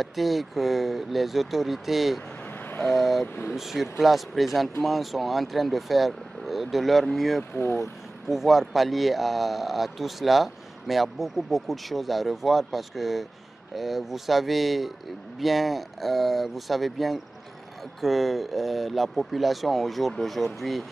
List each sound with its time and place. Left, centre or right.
0.0 s speech: centre
7.5 s speech: left
8.3 s speech: centre